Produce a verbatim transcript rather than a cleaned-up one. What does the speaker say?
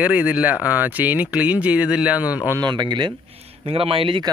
ചെയ്തില്ല, chain clean ചെയ്തില്ല എന്ന് ഒന്നുണ്ടെങ്കിൽ നിങ്ങളുടെ മൈലേജ്.